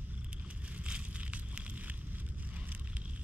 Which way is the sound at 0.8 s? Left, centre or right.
Right.